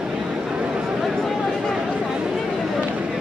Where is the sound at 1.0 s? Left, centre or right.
Centre.